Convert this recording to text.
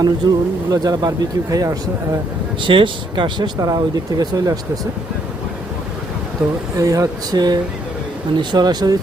মানুষগুলো যারা বারবিকিউ খাই শেষ কাজ শেষ, তারা ওই দিক থেকে চলে আসতেছে। তো এই হচ্ছে মানে সরাসরি।